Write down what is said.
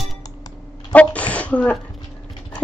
Oh, pff.